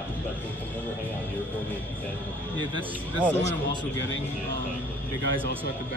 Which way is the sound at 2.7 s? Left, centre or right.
Centre.